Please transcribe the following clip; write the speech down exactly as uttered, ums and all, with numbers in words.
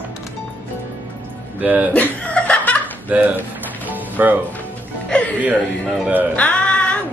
Dev. Dev. Bro. We already know that. Ah.